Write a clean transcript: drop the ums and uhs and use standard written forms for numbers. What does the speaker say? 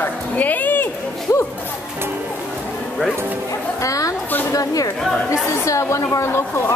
Yay! Woo. Ready? And what have we got here? This is one of our local